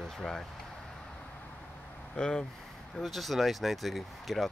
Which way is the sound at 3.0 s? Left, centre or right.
Centre.